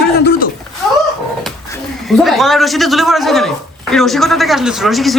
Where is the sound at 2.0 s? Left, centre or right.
Centre.